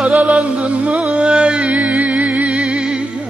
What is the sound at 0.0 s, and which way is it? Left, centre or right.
Music, centre.